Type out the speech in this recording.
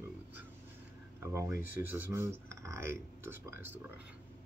Smooth. I've always used the smooth. I despise the rough.